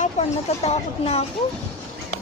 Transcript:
Natatakot na ako.